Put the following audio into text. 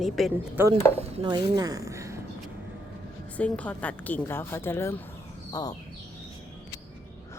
นี่เป็นต้นน้อยหน่า ซึ่งพอตัดกิ่งแล้วเขาจะเริ่มออก